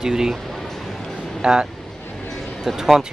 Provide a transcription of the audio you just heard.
Duty at the